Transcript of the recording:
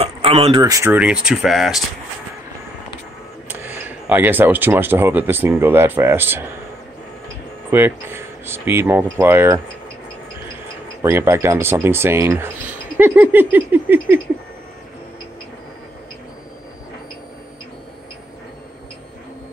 I'm under extruding. It's too fast. I guess that was too much to hope that this thing can go that fast. Quick speed multiplier. Bring it back down to something sane.